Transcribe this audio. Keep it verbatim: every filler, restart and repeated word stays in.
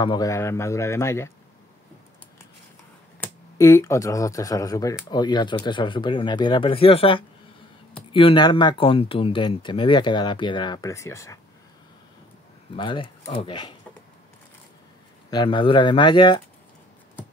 Vamos a quedar la armadura de malla. Y otros dos tesoros superiores. Y otro tesoro superior, una piedra preciosa y un arma contundente. Me voy a quedar la piedra preciosa. ¿Vale? Ok. La armadura de malla.